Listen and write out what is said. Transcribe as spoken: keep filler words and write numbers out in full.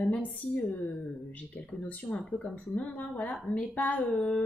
Même si euh, j'ai quelques notions un peu comme tout le monde, hein, voilà, mais pas... Euh,